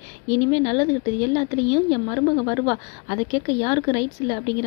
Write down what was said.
இனிமேல் நல்லது கெட்டது எல்லாத்துலேயும் என் மருமக வருவா, அதை கேட்க யாருக்கும் ரைட்ஸ் இல்லை அப்படிங்கிற.